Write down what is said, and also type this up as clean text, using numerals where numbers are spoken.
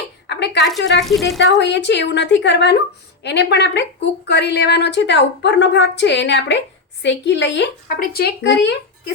આપણે કાચો રાખી દેતા હોઈએ છીએ, એવું નથી કરવાનું. એને પણ આપણે કૂક કરી લેવાનો છે. તો આ ઉપરનો ભાગ છે એને આપણે શેકી લઈએ. આપણે ચેક કરીએ કે